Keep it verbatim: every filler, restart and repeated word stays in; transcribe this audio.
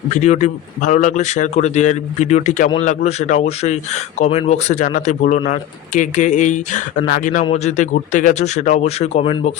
ভিডিওটি ভালো লাগলে শেয়ার করে দিও। আর ভিডিওটি কেমন লাগলো সেটা অবশ্যই কমেন্ট বক্সে জানাতে ভুলো না। কে কে এই নাগিনা মসজিদে ঘুরতে গেছো সেটা অবশ্যই কমেন্ট বক্সে।